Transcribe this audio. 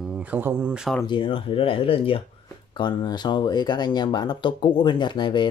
Không không so làm gì nữa rồi, nó rẻ hơn rất là nhiều. Còn so với các anh em bán laptop cũ bên Nhật này về.